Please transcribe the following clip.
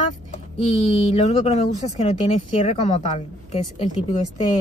Y lo único que no me gusta es que no tiene cierre como tal, que es el típico este.